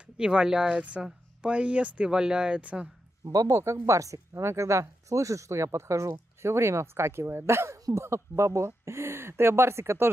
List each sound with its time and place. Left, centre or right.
0.0 s speech: centre
3.3 s speech: right
4.3 s speech: right